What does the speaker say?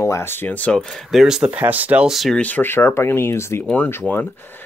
Last you. And so there's the pastel series for Sharp. I'm going to use the orange one.